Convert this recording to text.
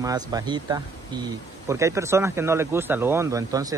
Más bajita, y porque hay personas que no les gusta lo hondo, entonces.